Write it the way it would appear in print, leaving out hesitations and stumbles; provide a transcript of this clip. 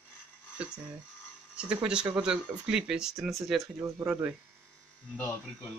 Что ты? Что ты ходишь, как вот в клипе 14 лет ходил с бородой? Да, прикольно.